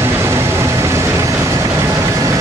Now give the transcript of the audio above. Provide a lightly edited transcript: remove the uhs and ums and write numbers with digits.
(no speech)